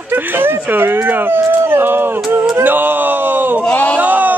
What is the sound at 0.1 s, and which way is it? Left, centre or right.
Speech, right.